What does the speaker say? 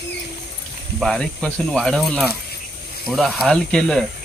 बारीक पासून वाढवला, थोडा हाल केलं.